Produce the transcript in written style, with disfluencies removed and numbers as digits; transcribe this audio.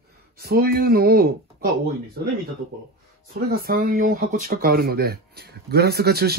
そういうのが多いんですよね、見たところ。それが3、4箱近くあるので、グラスが中心。